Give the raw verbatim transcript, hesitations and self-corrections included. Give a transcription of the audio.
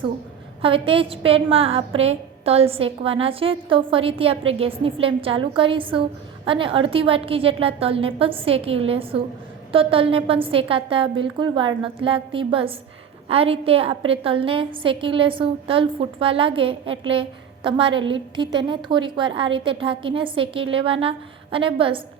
હવે તે જ પેનમાં આપણે તલ શેકવાના છે. તો ફરીથી આપણે ગેસની ફ્લેમ ચાલુ કરીશું અને અડધી વાટકી જેટલા તલને પણ શેકી લેશું. તો તલને પણ શેકાતા બિલકુલ વાર નથી લાગતી. બસ આ રીતે આપણે તલને શેકી લેશું. તલ ફૂટવા લાગે એટલે તમારે લીડથી તેને થોડીક વાર આ રીતે ઢાંકીને શેકી લેવાના અને બસ.